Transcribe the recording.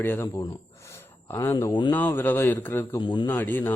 தான் போகணும். ஆனால் அந்த உண்ணாவிரதம் இருக்கிறதுக்கு முன்னாடி நான்.